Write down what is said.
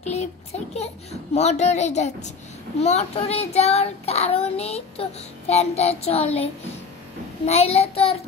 Clip থেকে মোটরে যাচ্ছে। মোটরে যাওয়ার কারণেই তো ফ্যানটা চলে, নাইলে তো আর।